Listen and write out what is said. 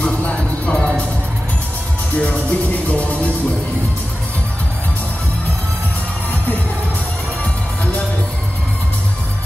My platinum card. Girl, we can't go on this way. I love it.